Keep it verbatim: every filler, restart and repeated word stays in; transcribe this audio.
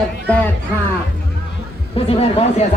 แปดห้า คือสิแม่นของเสีย.